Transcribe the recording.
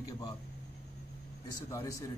के बाद इस इदारे से।